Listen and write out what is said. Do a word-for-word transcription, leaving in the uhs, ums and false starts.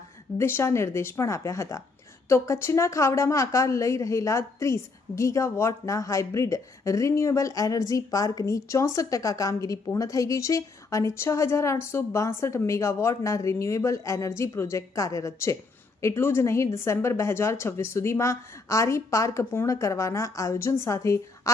દિશા નિર્દેશ પણ આપ્યા હતા. તો કચ્છના ખાવડામાં આકાર લઈ રહેલા ત્રીસ ગીગાવોટના hybrid renewable energy પાર્કની ચોસઠ ટકા કામગીરી પૂર્ણ થઈ ગઈ છે અને છ હજાર આઠસો બાસઠ મેગાવોટના renewable energy project કાર્યરત છે. એટલું જ નહીં, ડિસેમ્બર બે હજાર છવ્વીસ સુધીમાં આરઈ પાર્ક પૂર્ણ કરવાના આયોજન સાથે.